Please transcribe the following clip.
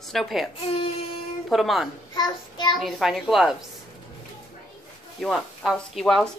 Snow pants. Put them on. You need to find your gloves. You want Owski Wowski?